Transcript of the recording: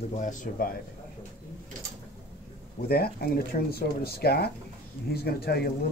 The glass survive. With that, I'm going to turn this over to Scott. He's going to tell you a little.